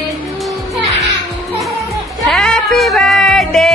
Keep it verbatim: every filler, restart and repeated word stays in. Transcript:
Happy birthday.